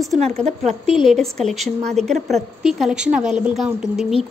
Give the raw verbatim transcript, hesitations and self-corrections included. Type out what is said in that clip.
చూస్తున్నారు కదా, ప్రతి లేటెస్ట్ కలెక్షన్ మా దగ్గర ప్రతి కలెక్షన్ అవైలబుల్గా ఉంటుంది మీకు.